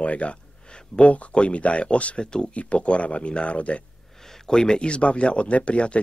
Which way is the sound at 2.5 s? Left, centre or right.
Left.